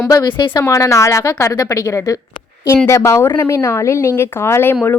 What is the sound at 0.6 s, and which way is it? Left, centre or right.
Speech, left.